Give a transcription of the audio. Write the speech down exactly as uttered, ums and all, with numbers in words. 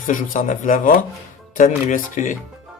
wyrzucane w lewo, ten niebieski.